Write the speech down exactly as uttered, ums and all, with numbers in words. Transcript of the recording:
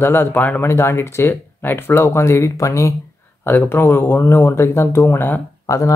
அது பன்னெண்டு மணி தாண்டிடுச்சு. நைட் ஃபுல்லாக உட்காந்து எடிட் பண்ணி அதுக்கப்புறம் ஒரு ஒன்று ஒன்றரைக்கு தான் தூங்கினேன். அதனால்.